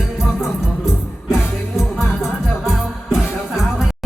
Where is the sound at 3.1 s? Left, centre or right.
Centre.